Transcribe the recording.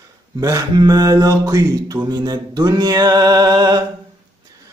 مهما لقيت من الدنيا.